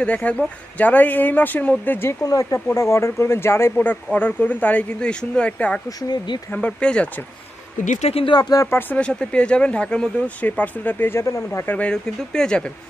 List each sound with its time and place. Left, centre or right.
0.0 s speech: centre
2.2 s speech: left
3.8 s speech: left
5.9 s speech: left
6.5 s speech: centre
8.3 s speech: left
8.6 s speech: left
9.0 s speech: centre
11.1 s speech: left
11.8 s speech: centre